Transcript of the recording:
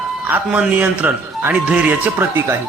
आत्मनियंत्रण आणि धैर्याचे प्रतीक आहे.